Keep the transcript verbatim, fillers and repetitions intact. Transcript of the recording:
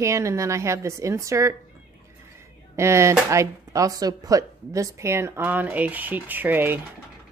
Pan, and then I have this insert, and I also put this pan on a sheet tray.